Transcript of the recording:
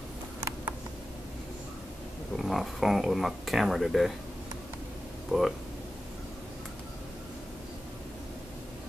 With my phone, with my camera today, but.